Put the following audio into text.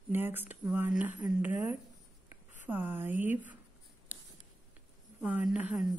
Next 105, 100.